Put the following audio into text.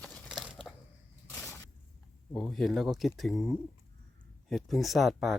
โอ้เห็นแล้วก็คิดถึง เห็ดพึ่งซาดป่า